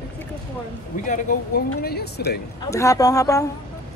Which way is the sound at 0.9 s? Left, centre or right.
Left.